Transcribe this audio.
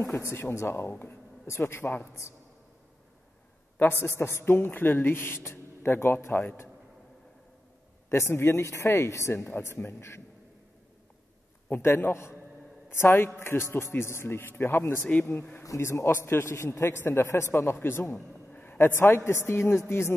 Verdunkelt sich unser Auge. Es wird schwarz. Das ist das dunkle Licht der Gottheit, dessen wir nicht fähig sind als Menschen. Und dennoch zeigt Christus dieses Licht. Wir haben es eben in diesem ostkirchlichen Text in der Vesper noch gesungen. Er zeigt es diesen